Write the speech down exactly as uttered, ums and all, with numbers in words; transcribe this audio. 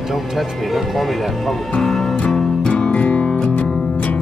Don't touch me. Don't call me that in public.